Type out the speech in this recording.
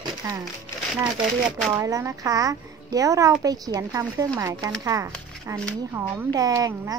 น่าจะเรียบร้อยแล้วนะคะ เดี๋ยวเราไปเขียนทำเครื่องหมายกันค่ะ อันนี้หอมแดงนะ